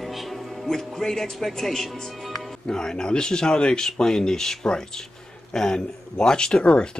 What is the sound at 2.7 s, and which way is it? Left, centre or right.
Speech, centre.